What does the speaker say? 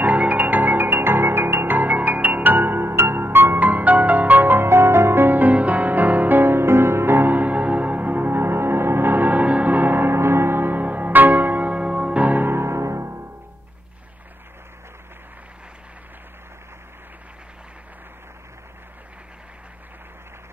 (no speech)